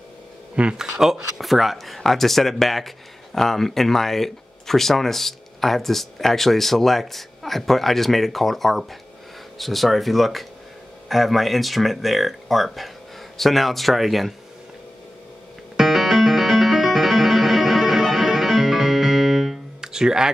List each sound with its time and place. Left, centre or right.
0.7 s speech: centre
15.7 s music: centre
19.8 s music: centre